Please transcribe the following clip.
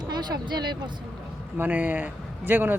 আমার সব জেলাই পছন্দ। মানে যে কোনো।